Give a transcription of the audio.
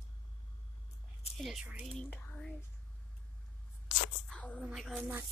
It is raining, guys. Oh my god, my